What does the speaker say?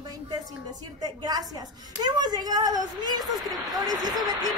20 sin decirte gracias. Hemos llegado a 2000 suscriptores y eso me tiene